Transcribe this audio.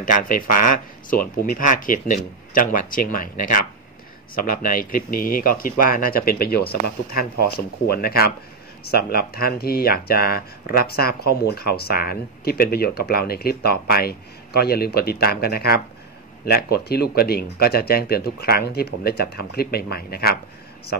การไฟฟ้าส่วนภูมิภาคเขต1จังหวัดเชียงใหม่นะครับ สำหรับในคลิปนี้ก็คิดว่าน่าจะเป็นประโยชน์สำหรับทุกท่านพอสมควรนะครับสำหรับท่านที่อยากจะรับทราบข้อมูลข่าวสารที่เป็นประโยชน์กับเราในคลิปต่อไป ก็อย่าลืมกดติดตามกันนะครับ และกดที่รูปกระดิ่งก็จะแจ้งเตือนทุกครั้งที่ผมได้จัดทำคลิปใหม่ๆนะครับสำ